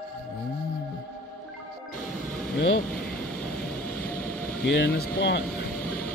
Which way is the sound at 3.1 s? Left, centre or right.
Centre.